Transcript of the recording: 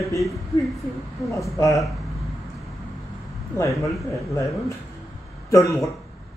ปี รัฐสภา ไล่มาเรื่อยไล่มา จนหมด